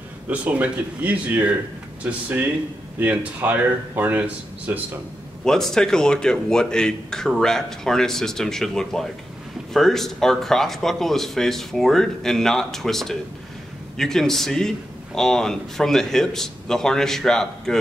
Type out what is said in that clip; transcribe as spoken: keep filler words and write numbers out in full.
This will make it easier to see the entire harness system. Let's take a look at what a correct harness system should look like. First, our crotch buckle is faced forward and not twisted. You can see on from the hips, the harness strap goes.